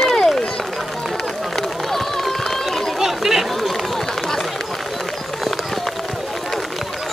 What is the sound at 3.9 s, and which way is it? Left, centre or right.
Run, centre.